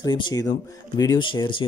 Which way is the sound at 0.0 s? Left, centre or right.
Centre.